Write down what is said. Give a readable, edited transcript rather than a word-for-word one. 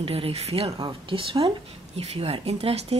The reveal of this one. If you are interested.